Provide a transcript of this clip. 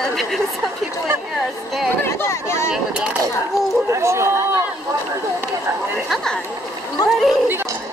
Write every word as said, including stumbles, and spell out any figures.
Some people in here are scared. 아니야, 아니야. 괜찮아. Ready?